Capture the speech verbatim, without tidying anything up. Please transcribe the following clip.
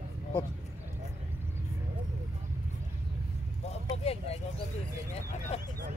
Chodź. Bo pobiegnę, jak on go nie?